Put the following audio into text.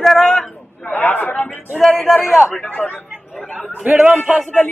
इधर इधर इधर इधर भीड़वा में फंस गई।